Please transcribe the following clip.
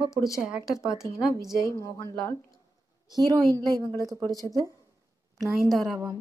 பிடிச்ச ஆக்டர் பார்த்தீங்கன்னா விஜய், மோகன்லால். ஹீரோயினில் இவங்களுக்கு பிடிச்சது நயன்தாராவாம்.